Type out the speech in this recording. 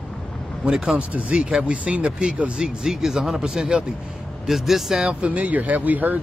When it comes to Zeke, have we seen the peak of Zeke? Zeke is 100% healthy. Does this sound familiar? Have we heard